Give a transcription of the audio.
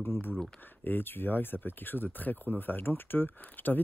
Boulot. Et tu verras que ça peut être quelque chose de très chronophage. Donc je t'invite.